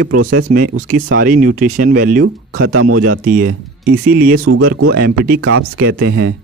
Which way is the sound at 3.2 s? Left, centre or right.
Right.